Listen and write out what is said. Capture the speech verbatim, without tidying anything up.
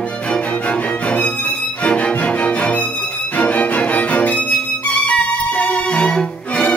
(no speech)